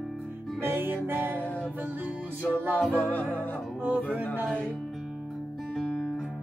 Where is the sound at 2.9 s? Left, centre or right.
Left.